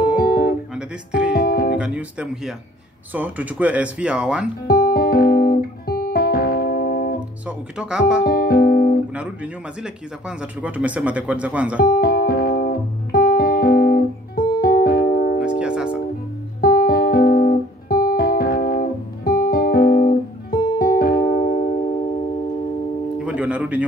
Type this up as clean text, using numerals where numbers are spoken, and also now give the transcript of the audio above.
And these three you can use them here. So tuchukue SV ya 1. So ukitoka hapa unarudi nyuma, zile key za kwanza tulikuwa tumesema the chord za kwanza. Nasikia sasa. Hivyo ndio unarudi nyuma.